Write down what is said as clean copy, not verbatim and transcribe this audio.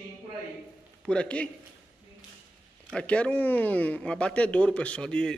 Sim, por aí. Por aqui? Aqui era um abatedouro, pessoal, de